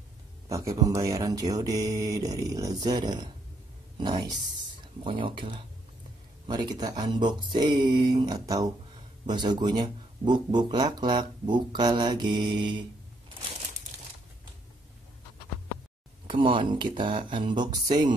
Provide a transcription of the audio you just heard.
Pakai pembayaran COD dari Lazada. Nice, pokoknya oke lah. Mari kita unboxing, atau bahasa guanya buk buk lak lak, buka lagi. Come on, kita unboxing.